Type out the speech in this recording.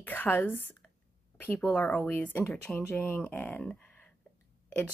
Because people are always interchanging and it's